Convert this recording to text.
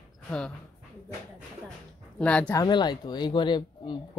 হ্যাঁ, না ঝামেলাই তো এই ঘরে।